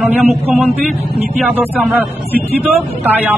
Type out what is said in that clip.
মাননীয় মুখ্যমন্ত্রী নীতি আদর্শে আমরা শিক্ষিত, তাই।